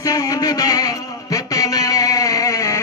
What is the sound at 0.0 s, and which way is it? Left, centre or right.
Music, left.